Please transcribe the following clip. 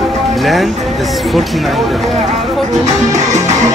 Land is 49 dirham. 49.